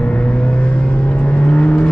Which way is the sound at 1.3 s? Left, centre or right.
Left.